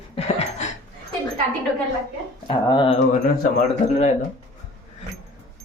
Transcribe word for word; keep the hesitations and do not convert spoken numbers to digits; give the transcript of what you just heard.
ते कार्तिक डोक्याला लागते. हा, म्हणून सांभाळून चालू राहिलो.